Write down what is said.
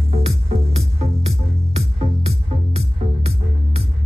(no speech)